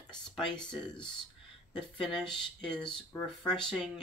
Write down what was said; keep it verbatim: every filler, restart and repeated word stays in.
spices. The finish is refreshing.